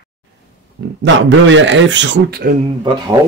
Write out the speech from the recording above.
Nou, wil je even zo goed een wat